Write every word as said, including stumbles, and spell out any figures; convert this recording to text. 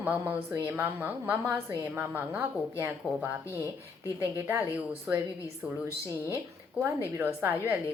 မောင်မောင်ဆိုရင်မောင်မောင်မမဆိုရင်မမငါ့ကိုပြန်ခေါ်ပါ။ပြီးရင်ဒီသင်္ကေတလေးကိုဆွဲပြီးပြီဆိုလို့ရှိရင်ကိုကနေပြီးတော့စာရွက်လေး။